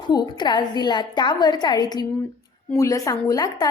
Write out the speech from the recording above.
खूप त्रास दिला. त्यावर चाळीतली मुलं सांगू लागतात.